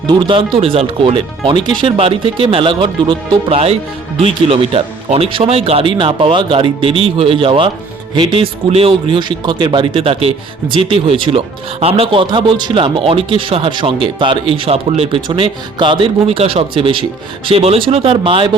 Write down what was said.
দুর্দান্ত রেজাল্ট করলেন। অনিকেশের বাড়ি থেকে মেলাঘর দূরত্ব প্রায় 2 কিলোমিটার। অনেক সময় গাড়ি না পাওয়া, গাড়ি দেরি হয়ে যাওয়া, হেঁটে স্কুলে ও গৃহশিক্ষকের বাড়িতে তাকে যেতে হয়েছিল। আমরা কথা বলছিলাম অনিকেশ সাহার সঙ্গে, তার এই সাফল্যের পেছনে কাদের ভূমিকা সবচেয়ে বেশি। সে বলেছিল তার মা এবং